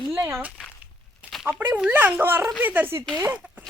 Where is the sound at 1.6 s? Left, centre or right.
Right.